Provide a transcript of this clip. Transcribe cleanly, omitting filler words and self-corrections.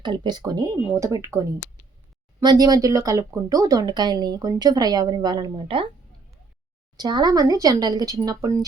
కలిపేసుకొని మూత పెట్టుకొని మధ్య మధ్యలో కలుపుకుంటూ దొండకాయల్ని కొంచెం ఫ్రై అవ్వనివ్వాలన్నమాట. చాలామంది జనరల్గా చిన్నప్పటి నుంచి.